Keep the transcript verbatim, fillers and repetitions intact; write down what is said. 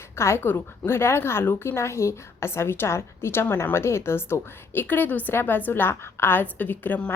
काय करू, घड्याळ घालू की नाही, असा विचार तिच्या मनामध्ये येत असतो. इकडे दुसऱ्या बाजूला आज विक्रम.